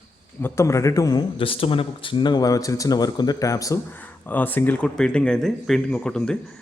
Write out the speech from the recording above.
మొత్తం ready to move. Just మనకు చిన్న చిన్న చిన్న వర్క్ ఉంది. Taps, single coat painting అయింది. పెయింటింగ్ ఒకటి ఉంది.